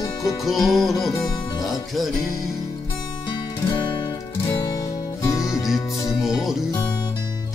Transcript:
心の中に降り積もる。